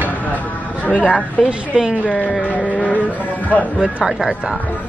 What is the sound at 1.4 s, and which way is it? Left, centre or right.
Speech, centre.